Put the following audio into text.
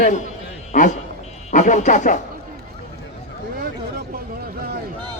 আকরাম চাচা।